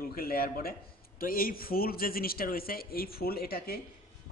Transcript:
Layer বলে। তো এই ফুল যে জিনিসটা রয়েছে, এই ফুল এটাকে।